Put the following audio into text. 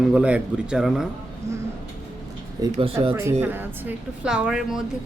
গলা 1 ভরি 4 আনা। এই পাশে আছে একটু ফ্লাওয়ারের মধ্যে।